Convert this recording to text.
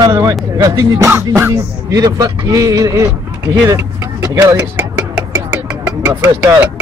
Out of the way. You go ding, ding, ding, ding, ding, ding. You hit it flat, you hit it, you hit it. You go like this. When I first started.